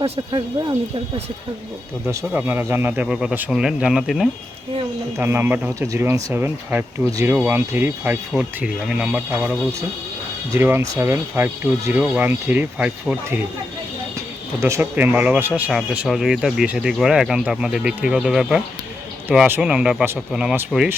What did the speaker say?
পাশে থাকবে, আমি তার পাশে থাকবো। তো দর্শক, আপনারা জান্নাতি আপার কথা শুনলেন, জান্নাতি না? হ্যাঁ, আমার নাম। তার নাম্বারটা হচ্ছে 01752013543। আমি নাম্বারটা আবারও বলছি, 01752013543। তো দর্শক, প্রেম ভালোবাসা, সাহায্য সহযোগিতা, বিয়ে শাদী করা একান্ত আপনাদের ব্যক্তিগত ব্যাপার। তো আসুন আমরা পাঁচ ওয়াক্ত নামাজ পড়ি।